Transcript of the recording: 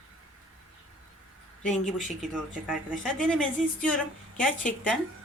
Rengi bu şekilde olacak arkadaşlar. Denemenizi istiyorum. Gerçekten.